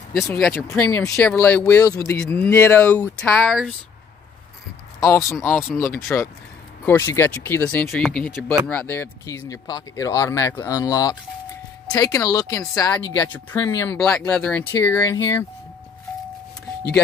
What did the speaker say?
This one's got your premium Chevrolet wheels with these Nitto tires. Awesome, awesome looking truck. Of course, you got your keyless entry. You can hit your button right there. If the key's in your pocket, it'll automatically unlock. Taking a look inside, you got your premium black leather interior in here. You got